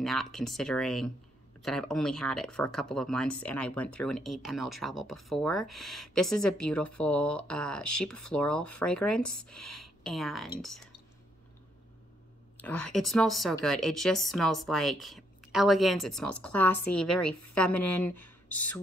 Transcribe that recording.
That considering that I've only had it for a couple of months and I went through an 8 ml travel before. This is a beautiful chypre floral fragrance, and it smells so good. It just smells like elegance. It smells classy, very feminine, sweet.